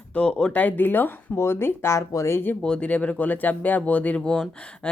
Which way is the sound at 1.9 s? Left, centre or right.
Left.